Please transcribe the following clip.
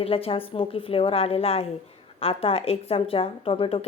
छान smoky flavour आलेला आहे. आता 1 चमचा टोमॅटो.